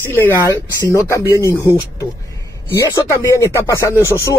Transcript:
Ilegal, sino también injusto. Y eso también está pasando en Sosúa.